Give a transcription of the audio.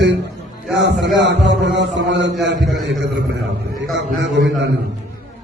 या सगळ्या 18 प्रकार समाजात या ठिकाणी एकत्रपणे राहतो, एका गुण्या गोविंदाने.